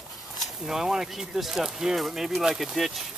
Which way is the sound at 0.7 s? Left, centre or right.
Centre.